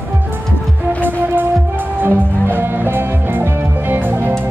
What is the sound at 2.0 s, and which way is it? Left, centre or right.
Music, right.